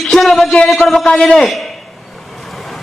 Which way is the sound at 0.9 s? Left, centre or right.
Centre.